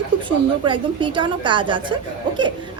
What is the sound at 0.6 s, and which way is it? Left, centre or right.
A woman's voice, centre.